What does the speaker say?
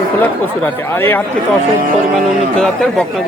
খোলার পশুর হাটে। আর এই হাটটিতে অসংখ্য পরিমাণ উন্নত জাতের বকনা।